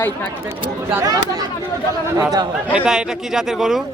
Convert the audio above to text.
থাকবে খুব জাত। আচ্ছা, এটা কি জাতের গরু?